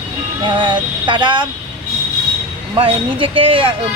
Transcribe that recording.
তারা নিজেকে।